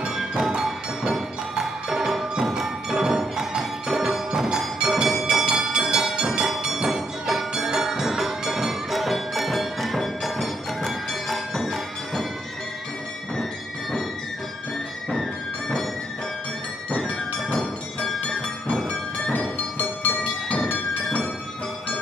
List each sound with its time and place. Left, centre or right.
0.0 s music: centre
5.3 s a sound: centre
6.2 s music: centre
18.9 s music: left
19.8 s music: left